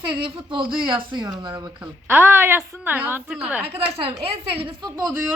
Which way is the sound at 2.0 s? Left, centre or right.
Right.